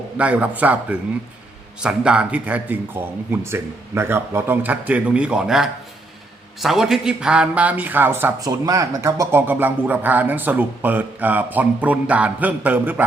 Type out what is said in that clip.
ได้รับทราบถึง สันดานที่แท้จริงของฮุนเซนนะครับ เราต้องชัดเจนตรงนี้ก่อนนะ เสาร์อาทิตย์ที่ผ่านมามีข่าวสับสนมากนะครับ ว่ากองกำลังบูรพานั้นสรุปเปิดผ่อนปรนด่านเพิ่มเติมหรือเปล่า